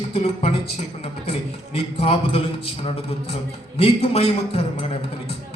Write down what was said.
శక్తులు పని చేయకుండా నీ కాపుదలుంచమని అడుగుతున్నాం. నీకు మహిమకరమైన.